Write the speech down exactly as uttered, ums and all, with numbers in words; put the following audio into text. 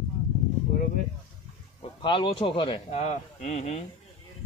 બરોબર. ફાલ ઓછો ખરે. હા. હમ હમ.